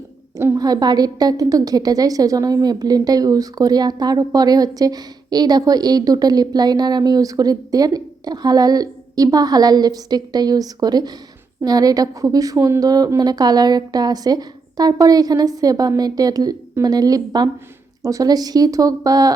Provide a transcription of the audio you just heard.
হয় বাড়িরটা কিন্তু ঘেটে যায়, সেই জন্য আমি মেবলিনটা ইউজ করি। আর তারপরে হচ্ছে এই দেখো এই দুটো লিপ লাইনার আমি ইউজ করি, দেন হালাল ইভা হালাল লিপস্টিকটা ইউজ করি। আর এটা খুবই সুন্দর মানে কালার একটা আসে। তারপরে এখানে সেবামেডের মানে লিপ বাম, আসলে শীত হোক বা।